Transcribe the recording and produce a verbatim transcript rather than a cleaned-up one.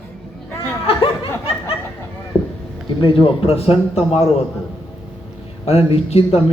એમને જો પ્રસંગ તમારો હતો અને નિશ્ચિંત અમે.